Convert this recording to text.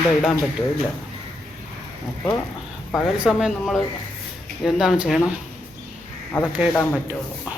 ഇടാൻ പറ്റുമോ? ഇല്ല. അപ്പോൾ പകൽ സമയം നമ്മൾ എന്താണ് ചെയ്യണം, അതൊക്കെ ഇടാൻ പറ്റുള്ളൂ.